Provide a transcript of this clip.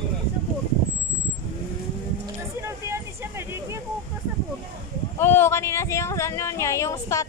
Kasabot. Kasi sinultihan ni siya, may di ko kasabot. Oo, kanina siya yung ano niya, yung spot.